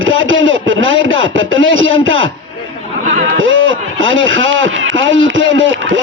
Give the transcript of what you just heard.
चेंडू पुन्हा एकदा प्रथमेश यांचा. हो, आणि हाही चेंडू.